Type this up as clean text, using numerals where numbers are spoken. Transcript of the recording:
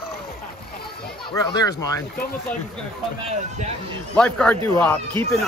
Well, there's mine. It's almost like he's gonna come out of the jacket. Lifeguard Duhop, keeping